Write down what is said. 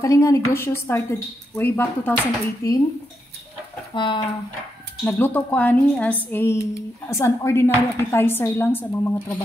Kani nga negosyo started way back 2018. Nagluto ko ani as an ordinary appetizer lang sa mga trabaho.